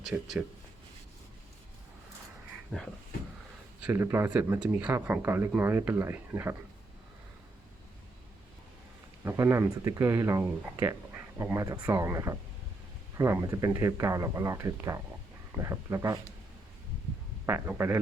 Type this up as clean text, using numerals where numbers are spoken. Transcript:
เช็ดเช็ด นะครับ เช็ดเรียบร้อยเสร็จมันจะมีคราบของเก่าเล็กน้อยไม่เป็นไรนะครับ เราก็นำสติกเกอร์ที่เราแกะออกมาจากซองนะครับ ข้างหลังมันจะเป็นเทปกาวเราก็ลอกเทปกาวออกนะครับ แล้วก็ แปะลงไปได้